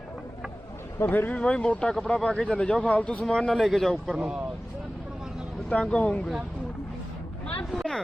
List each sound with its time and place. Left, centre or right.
1.0 s speech: left
3.2 s speech: centre
5.6 s speech: centre
7.7 s speech: centre